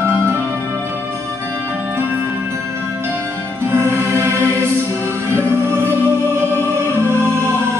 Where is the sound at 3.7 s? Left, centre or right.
Right.